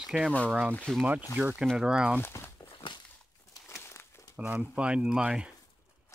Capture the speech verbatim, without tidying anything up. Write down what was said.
Camera around too much, jerking it around. But I'm finding my